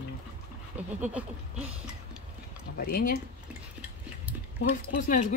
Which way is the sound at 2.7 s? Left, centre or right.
Left.